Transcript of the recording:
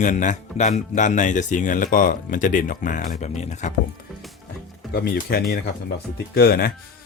เงินนะด้านในจะสีเงินแล้วก็มันจะเด่นออกมาอะไรแบบนี้นะครับผม ก็มีอยู่แค่นี้นะครับสำหรับสติกเกอร์นะ